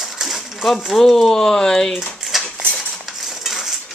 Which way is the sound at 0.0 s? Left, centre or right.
Centre.